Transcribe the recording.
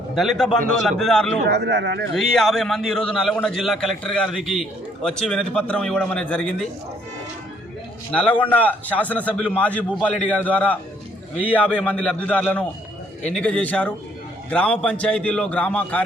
దళిత బంధు లబ్ధిదారులు 1050 మంది ఈరోజు నల్గొండ జిల్లా కలెక్టర్ గారికి వచ్చి వినతి పత్రం ఇవ్వడం అనేది జరిగింది. నల్లగొండ శాసనసభ్యులు మాజీ భూపాల్రెడ్డి గారి ద్వారా 1050 మంది లబ్ధిదారులను ఎన్నిక చేశారు. గ్రామ పంచాయతీల్లో గ్రామ